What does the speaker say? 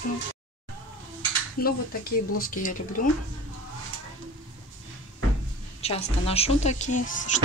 Ну, вот такие блузки я люблю. Часто ношу такие.